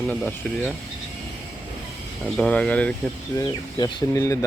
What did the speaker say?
দাশুড়িয়া ধরা গাড়ির ক্ষেত্রে ক্যাশে নিলে।